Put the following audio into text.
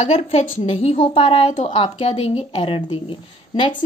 अगर फेच नहीं हो पा रहा है तो आप क्या देंगे, एरर देंगे। नेक्स्ट।